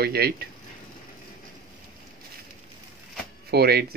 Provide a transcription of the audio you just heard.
8 480.